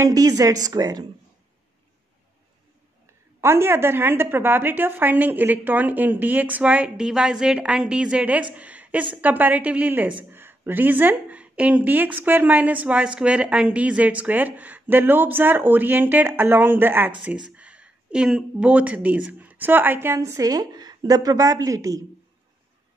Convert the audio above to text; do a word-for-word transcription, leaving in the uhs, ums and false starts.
And D Z square. On the other hand, the probability of finding electron in D X Y, D Y Z and D Z X is comparatively less. Reason, in D X square minus y square and D Z square, the lobes are oriented along the axis in both these. So I can say the probability.